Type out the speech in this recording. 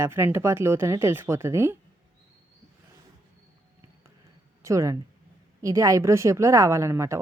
Front part లోతు అనేది తెలిసిపోతుంది. చూడండి, ఇది ఐబ్రో షేప్లో రావాలన్నమాట.